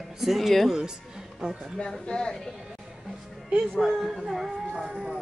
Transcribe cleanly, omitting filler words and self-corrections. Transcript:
Said you was. Okay. Matter of fact, It's my life.